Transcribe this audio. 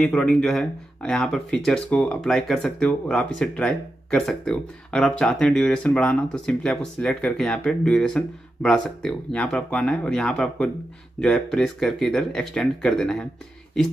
According जो है यहाँ पर फीचर्स को अप्लाई कर सकते हो और आप इसे ट्राई कर सकते हो। अगर आप चाहते हैं ड्यूरेशन बढ़ाना तो सिंपली आपको सिलेक्ट करके यहाँ पे ड्यूरेशन बढ़ा सकते हो। यहाँ पर आपको आना है और यहाँ पर आपको जो है प्रेस करके इधर एक्सटेंड कर देना है। इस।